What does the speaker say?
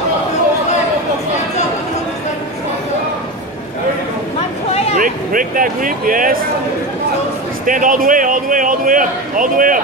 Break that grip, yes. Stand all the way, all the way, all the way up, all the way up.